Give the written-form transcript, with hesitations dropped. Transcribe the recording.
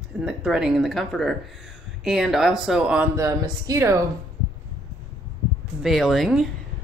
And the threading in the comforter, and also on the mosquito veiling.